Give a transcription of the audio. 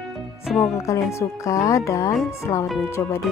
Semoga kalian suka dan selamat mencoba di